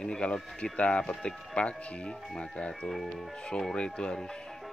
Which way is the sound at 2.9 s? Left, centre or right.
Centre.